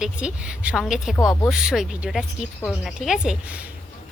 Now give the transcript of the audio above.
দেখছি, সঙ্গে থেকে অবশ্যই ভিডিওটা স্কিপ করুন না, ঠিক আছে?